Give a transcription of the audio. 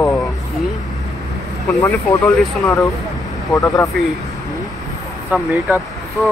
కొంతమంది ఫోటోలు తీస్తున్నారు, photography, some meetup. So.